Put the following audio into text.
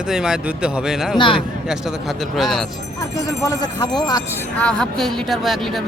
তো এই মায়ের দুধ তো হবেই না, না। এক্সট্রা তো খাদ্যের প্রয়োজন আছে। আর কেউ যদি বলে যে খাবো, আজ half KG litre বা 1 লিটার।